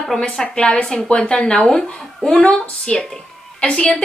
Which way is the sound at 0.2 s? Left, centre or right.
Left.